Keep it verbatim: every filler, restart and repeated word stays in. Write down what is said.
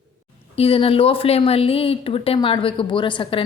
ಇದನ್ನು ಲೋ ಫ್ಲೇಮಲ್ಲಿ ಇಟ್ಬಿಟ್ಟೆ ಮಾಡಬೇಕು ಬೂರ ಸಕ್ಕರೆ.